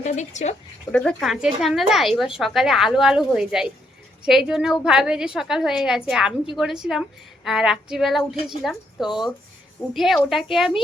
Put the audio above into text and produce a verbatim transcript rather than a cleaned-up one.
দেখছো, ওটা তো কাঁচের জানালা, এবার সকালে আলো আলো হয়ে যায়, সেই জন্য ও ভাবে যে সকাল হয়ে গেছে। আমি কি করেছিলাম, রাত্রিবেলা উঠেছিলাম, তো উঠে ওটাকে আমি।